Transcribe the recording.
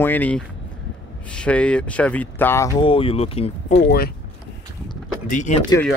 20 Chevy Tahoe you're looking for. The interior.